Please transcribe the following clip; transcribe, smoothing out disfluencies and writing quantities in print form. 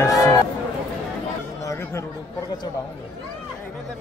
आगे फिर ऊपर का चढ़ाऊंगा।